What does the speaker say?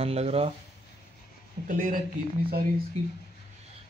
लग रहा। क्ले रखी इतनी सारी इसकी।